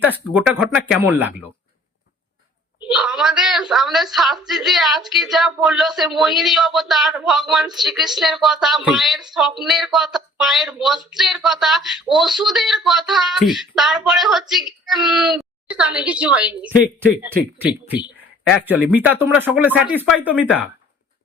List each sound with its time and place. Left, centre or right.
0.0 s a woman's voice: centre
2.9 s a woman's voice: centre